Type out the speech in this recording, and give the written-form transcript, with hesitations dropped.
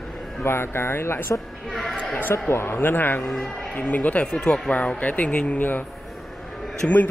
Và cái lãi suất của ngân hàng thì mình có thể phụ thuộc vào cái tình hình chứng minh.